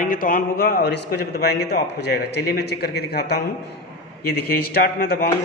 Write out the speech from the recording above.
तो ऑन होगा और इसको जब दबाएंगे तो ऑफ हो जाएगा। चलिए मैं चेक करके दिखाता हूँ। ये देखिए, स्टार्ट में दबाऊंगा।